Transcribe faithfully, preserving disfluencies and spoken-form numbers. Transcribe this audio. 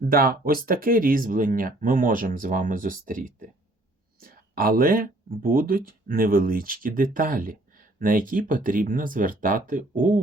Да, ось таке різьблення ми можемо з вами зустріти. Але будуть невеличкі деталі, на які потрібно звертати увагу.